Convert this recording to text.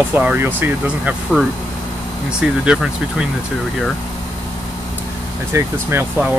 Flower, you'll see it doesn't have fruit. You can see the difference between the two here. I take this male flower.